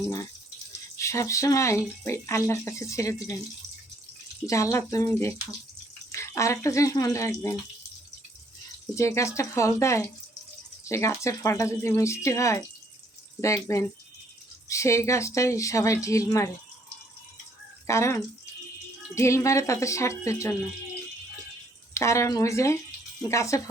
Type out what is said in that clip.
না, সবসময় ওই আল্লাহর কাছে ছেড়ে দিবেন যে আল্লাহ তুমি দেখো। আর একটা জিনিস মনে রাখবেন, যে গাছটা ফল দেয় সে গাছের ফলটা যদি মিষ্টি হয়, দেখবেন সেই গাছটাই সবাই ঢিল মারে। কারণ ঢিল মারে তাদের স্বার্থের জন্য। কারণ ওই যে গাছে।